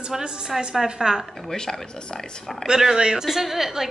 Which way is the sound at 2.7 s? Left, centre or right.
Centre.